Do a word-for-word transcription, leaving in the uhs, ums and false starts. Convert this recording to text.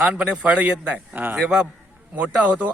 लहानपणी फळ येत नाही, हा. जेव्हा मोठा होतो.